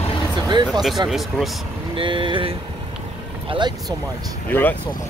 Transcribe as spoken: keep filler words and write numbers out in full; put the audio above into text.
It's a very fast country. Let's, let's cross. And, uh, I like it so much. I You like? It so much.